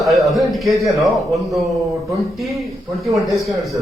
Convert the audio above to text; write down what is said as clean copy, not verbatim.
18 ಕೆಜಿನೋ ಒಂದು 20-21 ಡೇಸ್ಗೆ ನಡೆಸಿದ್ರು.